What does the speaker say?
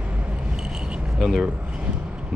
Under.